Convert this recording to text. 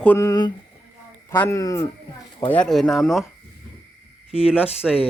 คุณ ท่าน ขออนุญาตเอ่ยนามเนาะ ธีรเศ